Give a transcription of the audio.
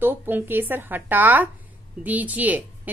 तो पुंकेसर हटा दीजिए।